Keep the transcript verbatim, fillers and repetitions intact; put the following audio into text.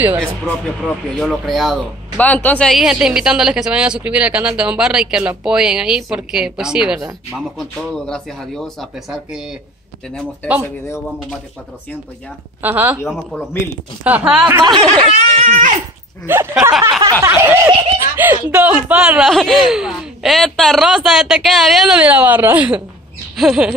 ¿Verdad? Es propio, propio, yo lo he creado. Va, entonces ahí, gente, invitándoles que se vayan a suscribir al canal de Don Barra y que lo apoyen ahí, porque, pues sí, ¿verdad? Vamos con todo, gracias a Dios, a pesar que tenemos trece videos, vamos más de cuatrocientos ya. Ajá. Y vamos por los mil. Ajá, va. Don Barra, esta rosa se te queda viendo, mira, Barra.